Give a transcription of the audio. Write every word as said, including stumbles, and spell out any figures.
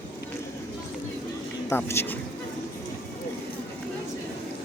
Тапочки.